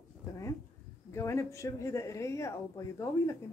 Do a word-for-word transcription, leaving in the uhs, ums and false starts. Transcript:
تمام. جوانب شبه دائرية أو بيضاوي، لكن.